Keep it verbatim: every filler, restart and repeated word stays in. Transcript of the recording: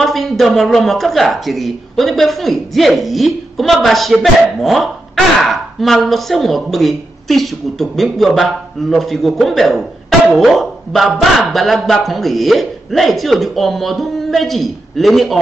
Wọ́n fi ń dánmọ lọ́mọ káàkiri. Ó ní pé fún ìdí èyí, kó má bàa ṣe bẹ́ẹ̀ mọ́, a máa lọ sẹ́wọ̀n gbére, fi ṣòkòtò péńpé ọba lọ fi roko ń bẹ̀ o. Ẹ wò ó, bàbá àgbàlagbà kan rèé lẹ́yìn tí ó ju ọmọ ọdún méjì lé ní.